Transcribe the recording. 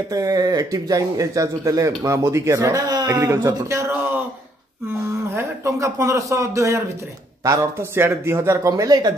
କେତେ ଆକ୍ଟିଭ ଜାଇମ୍ ଯୋଉ ଦେଲେ Modi care agriculture? Modi care ହେ ଟଙ୍କା 1500 2000 ଭିତରେ। ତାର ଅର୍ଥ ସିଆଡ଼େ 2000 କମେଇଲେ, ଏଇଟା।